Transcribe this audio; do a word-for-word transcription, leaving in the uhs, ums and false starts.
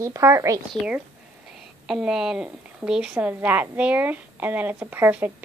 Part right here, and then leave some of that there, and then it's a perfect.